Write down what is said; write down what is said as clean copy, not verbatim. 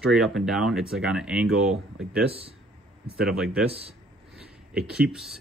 Straight up and down. It's like on an angle like this instead of like this. It keeps